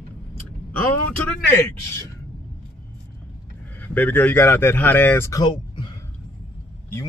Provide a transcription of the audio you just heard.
On to the next. Baby girl, you got out that hot ass coat. You